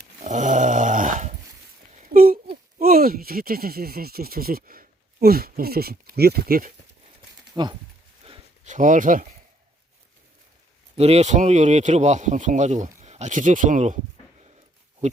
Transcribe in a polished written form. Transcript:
아, 옆에, 옆에. 살살. 요래 손으로 요래 들어봐. 손 가지고. 아, 저쪽 손으로.